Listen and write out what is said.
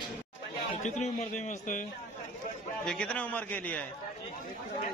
ये कितनी उम्र दी वास्ते? ये कितने उम्र के लिए है?